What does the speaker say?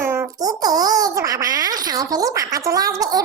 কি তেজ বাবা, খাই ফেলি, পাপা চলে আসবে।